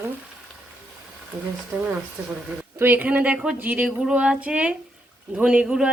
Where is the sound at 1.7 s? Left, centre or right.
Centre.